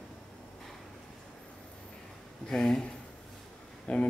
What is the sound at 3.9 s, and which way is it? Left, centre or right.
Speech, left.